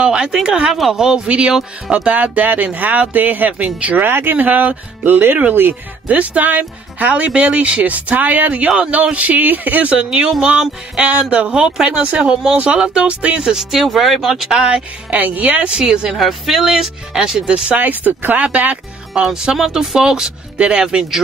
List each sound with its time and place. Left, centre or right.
0.0 s speech: centre
8.6 s speech: centre
8.9 s speech: right
9.9 s speech: centre
14.3 s speech: centre
15.1 s speech: right
16.1 s speech: centre
17.5 s speech: right
19.2 s speech: centre